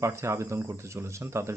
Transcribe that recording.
প্রার্থী আবেদন করতে চলেছেন তাদের।